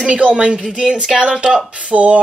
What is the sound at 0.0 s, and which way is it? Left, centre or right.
Speech, right.